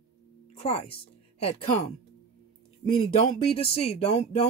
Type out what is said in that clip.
Christ had come. Meaning, don't be deceived. Don't.